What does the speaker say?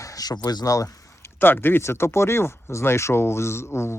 Щоб ви знали. Так, дивіться, топорів знайшов.